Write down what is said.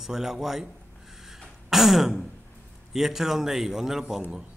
Suela guay. ¿Y este dónde iba? ¿Dónde lo pongo?